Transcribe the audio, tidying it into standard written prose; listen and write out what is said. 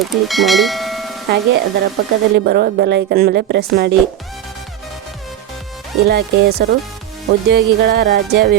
Click ಮಾಡಿ. ಹಾಗೆ ಅದರ ಪಕ್ಕದಲ್ಲಿ ಬರುವ ಬೆಲ್ ಐಕನ್ ಮೇಲೆ ಪ್ರೆಸ್ ಮಾಡಿ. ಇಲಾಖೆ ಹೆಸರು ಉದ್ಯೋಗಿಗಳ ರಾಜ್ಯ.